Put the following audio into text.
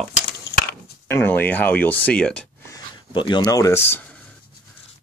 Generally how you'll see it, but you'll notice